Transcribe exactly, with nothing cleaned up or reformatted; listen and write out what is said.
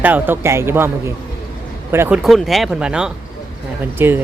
เต้าตกใจอยู่บ่เมื่อกี้ เพิ่นว่าคุ้นๆแท้เพิ่นว่าเนาะอ่าเพิ่นจื้อ